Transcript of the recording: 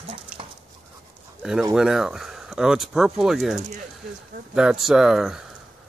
And it went out. Oh, it's purple again. Yeah, it goes purple. That's